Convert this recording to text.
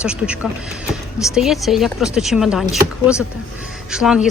Ця штучка дістається, як просто чемоданчик возите. Шланги.